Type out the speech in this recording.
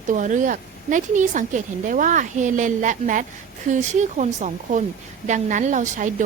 ตัวเลือก ในที่นี้สังเกตเห็นได้ว่าเฮเลนและแมทคือชื่อคนสองคน ดังนั้นเราใช้